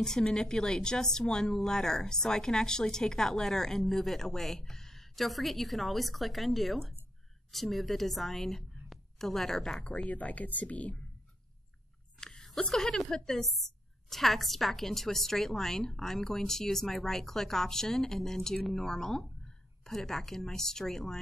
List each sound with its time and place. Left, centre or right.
0.0 s a woman's voice: centre
9.8 s speech: left
12.2 s a sound: centre
12.5 s a woman's voice: centre